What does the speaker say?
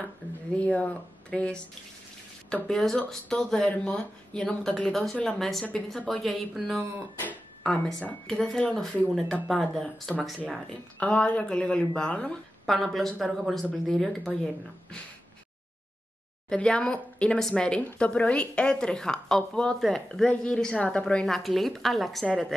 2, 3. Το πιέζω στο δέρμα για να μου τα κλειδώσει όλα μέσα, επειδή θα πάω για ύπνο άμεσα και δεν θέλω να φύγουν τα πάντα στο μαξιλάρι. Βάζω και λίγο lip balm. Πάω να απλώσω τα ρούχα που είναι στο πλυντήριο και πάω για ύπνο. Παιδιά μου, είναι μεσημέρι. Το πρωί έτρεχα, οπότε δεν γύρισα τα πρωινά κλιπ, αλλά ξέρετε.